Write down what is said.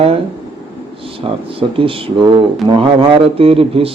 700টি শ্লোক। মহাভারতের।